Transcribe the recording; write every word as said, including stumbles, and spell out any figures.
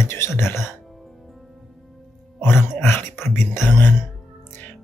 Majus adalah orang ahli perbintangan.